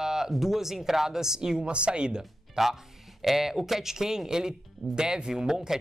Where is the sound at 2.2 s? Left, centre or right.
Centre.